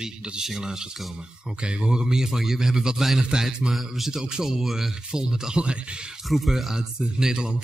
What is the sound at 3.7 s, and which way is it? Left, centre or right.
A man's voice, centre.